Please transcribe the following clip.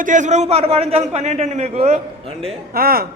యేసు ప్రభు పాట పాడించాల్సిన పని ఏంటండి మీకు? అండి.